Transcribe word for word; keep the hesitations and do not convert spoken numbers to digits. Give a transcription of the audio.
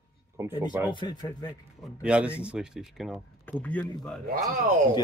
Wer nicht Kommt vorbei. Auffällt, fällt weg. Und Ja, das ist richtig, genau. Probieren überall. Wow!